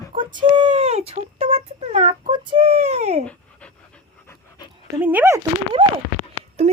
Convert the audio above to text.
করছে, ছোট্ট বাচ্চা তো নাক করছে। তুমি নেবে? তুমি নেবে? তুমি।